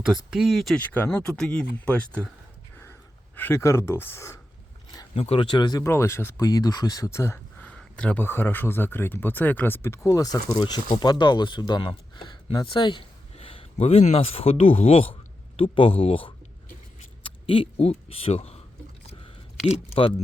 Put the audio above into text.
Тут ось пічечка, ну тут і, бачите, шикардос. Ну, коротше, розібрали, зараз поїду щось оце треба хорошо закрити. Бо це якраз під колеса, коротше, попадало сюди нам на цей. Бо він у нас в ходу глох, тупо глох. І усьо. І під.